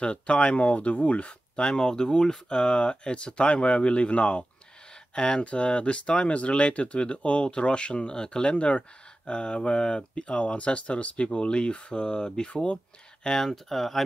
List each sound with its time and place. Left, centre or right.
0.0 s speech: left
1.6 s speech: centre
12.4 s speech: left
13.2 s speech: centre